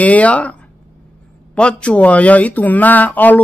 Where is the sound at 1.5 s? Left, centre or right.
Centre.